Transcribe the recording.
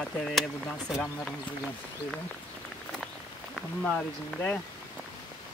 ATV'ye buradan selamlarımızı gönderelim. Onun haricinde.